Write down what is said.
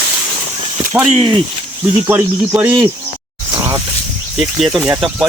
પડી, બીજી પડી, બીજી પડી. આઠ, એક, બે તો નેચા પડી.